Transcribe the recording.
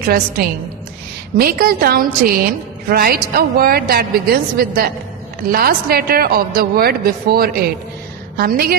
Interesting. Make a down chain. Write a word that begins with the last letter of the word before it. हमने क्या